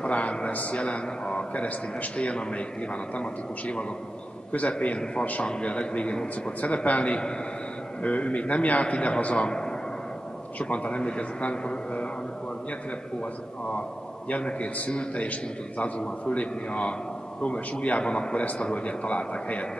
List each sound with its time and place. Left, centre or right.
0.0 s a man's voice: left
14.3 s a man's voice: left
16.3 s a man's voice: left